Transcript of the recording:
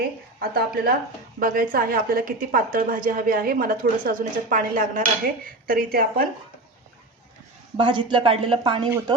आता आपल्याला बघायचं आहे आपल्याला किती पातळ भाजी हवी आहे. मला थोडंसं अजून याच्यात पाणी लागणार आहे. तर इथे आपण भाजीतलं काढलेलं पाणी होतं.